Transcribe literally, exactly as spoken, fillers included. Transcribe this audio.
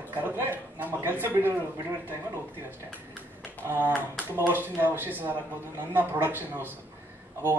ಕರೆದ್ರೆ ನಮ್ಮ ಕೆಲಸ ಬಿಡೋ ಬಿಡುವ ಟೈಮಲ್ಲಿ ಹೋಗ್ತೀವಿ ಅಷ್ಟೇ. ತುಂಬ ವರ್ಷದಿಂದ ವಶಿಷ್ಠ ಸರ್ ಆಗ್ಬೋದು, ನನ್ನ ಪ್ರೊಡಕ್ಷನ್ ಹೌಸ್. ಅಬೋ.